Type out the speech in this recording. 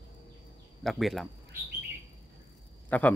Đặc biệt lắm. Tác phẩm.